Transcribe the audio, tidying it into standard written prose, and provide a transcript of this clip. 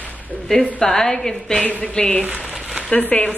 This bag is basically the same.